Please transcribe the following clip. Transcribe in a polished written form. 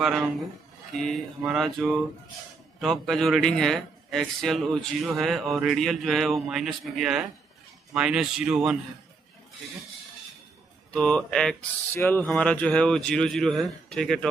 पा रहे होंगे कि हमारा जो टॉप का जो रीडिंग है एक्सियल वो 0 है और रेडियल जो है वो माइनस में गया है, -01 है, ठीक है। तो एक्सियल हमारा जो है वो 0 0 है, ठीक है।